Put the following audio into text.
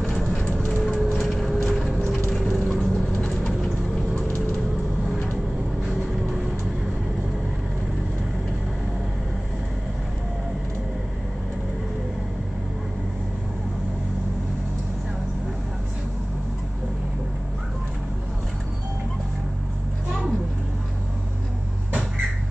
(no speech)